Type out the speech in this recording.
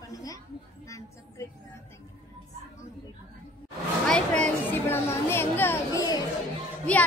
பண்ணுங்கள் and subscribe பண்ணுங்கள். Thank you friends. வாங்க போய் பார்க்கலாம். ஹாய் ஃப்ரெண்ட்ஸ், இப்போ நம்ம வந்து எங்கே VR.